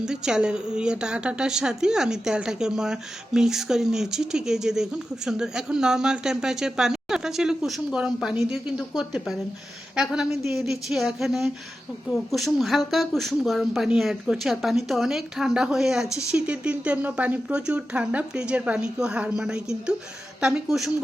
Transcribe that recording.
চালের ইয়েটা আটাটার সাথে আমি তেলটাকে মিক্স করে নিয়েছি। ঠিক এই যে দেখুন খুব সুন্দর। এখন নর্মাল টেম্পারেচার পানি, আপনার চাইলে কুসুম গরম পানি দিয়ে কিন্তু করতে পারেন। এখন আমি দিয়ে দিচ্ছি এখানে কুসুম, হালকা কুসুম গরম পানি অ্যাড করছি। আর পানি তো অনেক ঠান্ডা হয়ে আছে, শীতের দিন তো এমনি পানি প্রচুর ঠান্ডা, ফ্রিজের পানিকেও হার মানায় কিন্তু। তা আমি কুসুম।